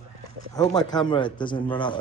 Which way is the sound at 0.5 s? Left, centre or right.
Centre.